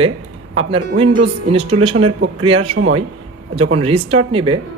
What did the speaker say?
আপনার উইন্ডোজ ইনস্টলেশনের প্রক্রিয়ার সময় যখন রিস্টার্ট নেবে,